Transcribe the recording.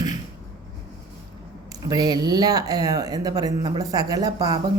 അപ്പോഴേ എല്ലാ എന്താ പറയുന്നത്, നമ്മുടെ സകല പാപങ്ങളും.